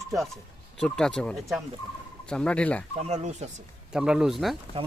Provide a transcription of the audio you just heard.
আছে। চুটটা আছে বলে। এই চাম দেখেন। চামড়া ঢিলা। চামড়া লুজ আছে। চামড়া লুজ না? চামড়া।